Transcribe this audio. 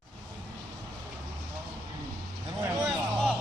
Героям слава!